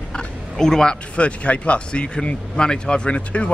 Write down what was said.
All the way up to 30k plus. So you can run it either in a two-way